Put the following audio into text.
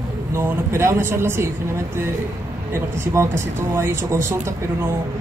No esperaba una charla así, finalmente he participado en casi todo, he hecho consultas, pero no.